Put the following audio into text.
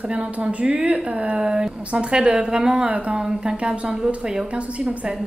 Très bien entendu. On s'entraide vraiment quand quelqu'un a besoin de l'autre, il n'y a aucun souci, donc ça aide.